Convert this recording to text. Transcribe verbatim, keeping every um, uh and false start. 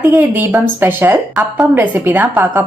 Karthigai Deepam special அப்பம் recipe தான் பார்க்க.